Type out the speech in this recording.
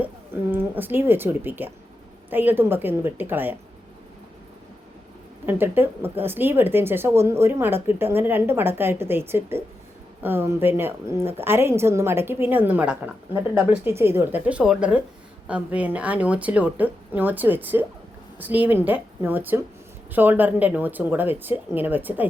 Sleeve വെച്ച് പിടിപ്പിക്കാം. തയ്യൽ തുമ്പൊക്കെ ഒന്ന് വെട്ടിക്കളയാം. എന്നിട്ട് സ്ലീവ് എടുത്തതിന് ശേഷം ഒരു മടക്കിട്ട് അങ്ങനെ രണ്ട് മടക്കായിട്ട് തയ്ച്ചിട്ട് പിന്നെ അര ഇഞ്ച് ഒന്ന് മടക്കി പിന്നെ ഒന്ന് മടക്കണം. എന്നിട്ട് ഡബിൾ സ്റ്റിച്ച് ചെയ്ത് കൊടുത്തിട്ട് ഷോൾഡർ പിന്നെ ആ നോച്ചിലോട്ട് നോച്ച് വെച്ച് സ്ലീവിന്റെ നോച്ചും ഷോൾഡറിന്റെ നോച്ചും കൂടെ വെച്ച് ഇങ്ങനെ വെച്ച് തയ്ച്ച്.